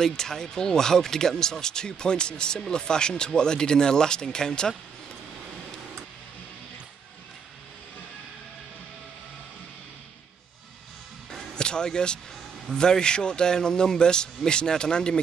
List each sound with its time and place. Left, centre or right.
0.0 s a man's voice: centre
11.5 s a man's voice: left